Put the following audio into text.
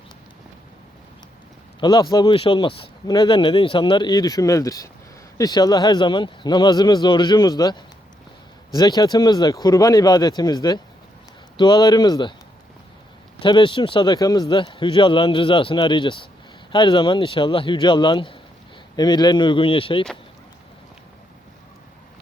Lafla bu iş olmaz. Bu nedenle de insanlar iyi düşünmelidir. İnşallah her zaman namazımızla, orucumuzla, zekatımızla, kurban ibadetimizle, dualarımızla, tebessüm sadakamızla Yüce Allah'ın rızasını arayacağız. Her zaman inşallah Yüce Allah'ın emirlerine uygun yaşayıp.